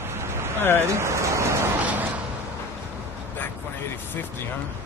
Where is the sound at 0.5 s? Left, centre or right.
Left.